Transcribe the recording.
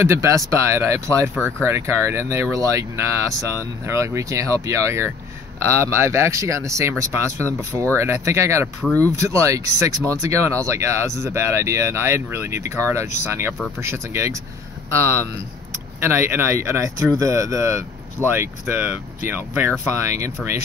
Went to Best Buy and I applied for a credit card, and they were like, nah, son. They were like, we can't help you out here. I've actually gotten the same response from them before, and I think I got approved like 6 months ago, and I was like, ah, this is a bad idea, and I didn't really need the card. I was just signing up for shits and gigs. And I threw the verifying information.